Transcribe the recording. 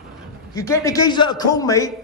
You get the geezer to call me.